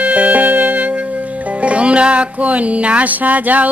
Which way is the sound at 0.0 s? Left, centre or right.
Right.